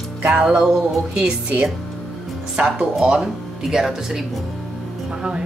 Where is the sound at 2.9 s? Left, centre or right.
Centre.